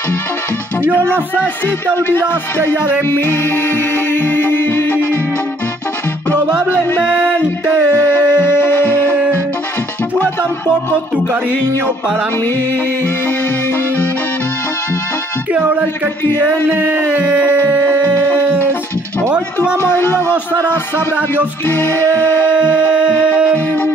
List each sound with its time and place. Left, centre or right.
1.1 s speech: right
2.0 s music: left
6.7 s music: left
8.1 s music: left
15.5 s speech: right
16.6 s a sound: right
19.3 s speech: centre
19.8 s music: left
22.6 s a sound: centre